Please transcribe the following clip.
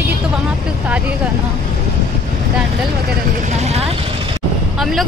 तो वहाँ पे उतारिएगा ना, सैंडल वगैरह लेना है यार। हम लोग।